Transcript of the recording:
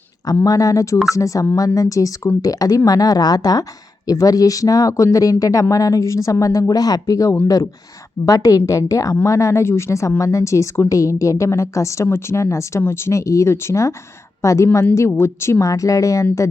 అమ్మా నాన్న చూసిన సంబంధం చేసుకుంటే అది మన రాత. ఎవరు చేసినా కొందరు ఏంటంటే అమ్మా నాన్న చూసిన సంబంధం కూడా హ్యాపీగా ఉండరు. బట్ ఏంటంటే అమ్మా నాన్న చూసిన సంబంధం చేసుకుంటే ఏంటి అంటే మనకు కష్టం వచ్చినా నష్టం వచ్చినా ఏది వచ్చినా 10 మంది వచ్చి మాట్లాడే అంత.